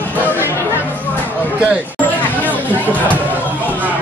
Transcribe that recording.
Okay.